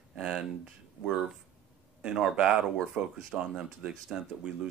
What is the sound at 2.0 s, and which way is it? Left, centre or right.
Speech, centre.